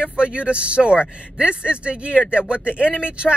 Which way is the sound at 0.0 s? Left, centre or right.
Right.